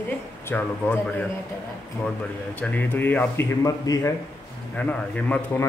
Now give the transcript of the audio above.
चलो बहुत बढ़िया, बहुत बढ़िया है। चलिए, तो ये आपकी हिम्मत भी है, है ना, हिम्मत होना।